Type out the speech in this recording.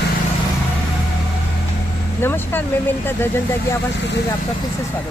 नमस्कार, मैं मेनका, द जनता की आवाज़ टीवी में आपका फिर से स्वागत।